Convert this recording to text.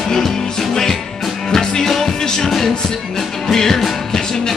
Blues away. Crusty old fisherman sitting at the pier, catching that.